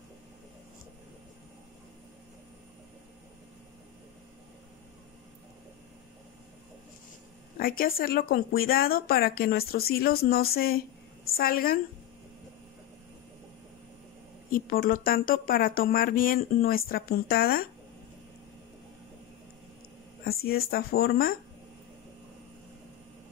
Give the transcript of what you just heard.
Hay que hacerlo con cuidado para que nuestros hilos no se salgan y por lo tanto para tomar bien nuestra puntada. Así de esta forma.